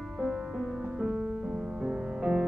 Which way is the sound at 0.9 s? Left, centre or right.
Centre.